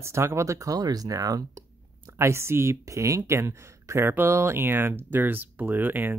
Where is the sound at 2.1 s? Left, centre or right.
Right.